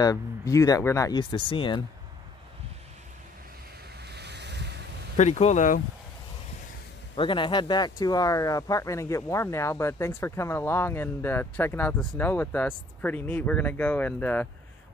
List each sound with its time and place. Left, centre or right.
0.0 s speech: centre
4.1 s waves: right
5.1 s speech: left
7.2 s speech: centre